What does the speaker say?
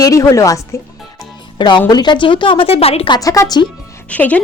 দেরি হলো আসতে। রঙ্গোলিটা যেহেতু আমাদের বাড়ির কাছাকাছি, সেই জন্য।